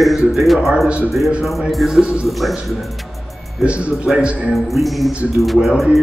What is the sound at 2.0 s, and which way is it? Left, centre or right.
Speech, centre.